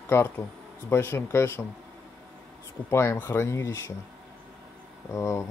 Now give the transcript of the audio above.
Карту с большим кэшем, скупаем хранилище.